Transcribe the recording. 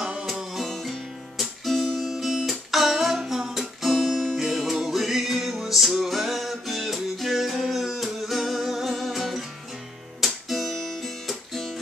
Yeah, we were so happy together.